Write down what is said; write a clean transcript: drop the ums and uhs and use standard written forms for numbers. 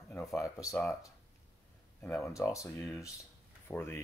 An 05 Passat, and that one's also used for the